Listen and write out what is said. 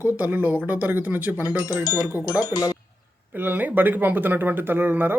తల్లులు 1వ తరగతి నుంచి 12వ తరగతి వరకు కూడా పిల్లల్ని బడికి పంపుతున్నటువంటి తల్లులు ఉన్నారు.